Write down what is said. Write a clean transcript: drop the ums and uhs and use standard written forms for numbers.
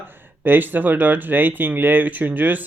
5.04 ratingle 3.